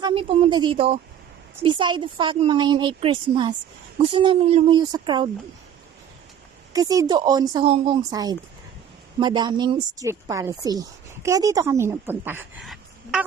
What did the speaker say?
Kami pumunta dito, beside the fact na ngayon ay Christmas, gusto namin lumayo sa crowd. Kasi doon sa Hong Kong side, madaming strict policy. Kaya dito kami nagpunta.